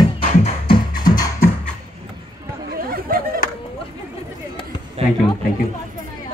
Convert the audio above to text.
Thank you, thank you.